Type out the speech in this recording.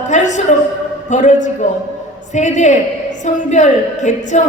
갈수록 벌어지고 세대, 성별, 계층,